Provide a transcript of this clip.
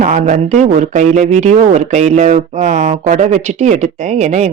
நான் வந்து ஒரு கையில் வீடியோ, ஒரு கையில் கொடை வச்சுட்டு எடுத்தேன். ஏன்னா எங்கள்